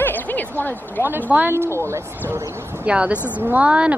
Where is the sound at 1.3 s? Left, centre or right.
Right.